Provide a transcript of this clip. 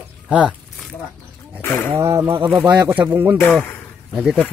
Ha? Ito, mga kababayan ko sa buong mundo, nandito.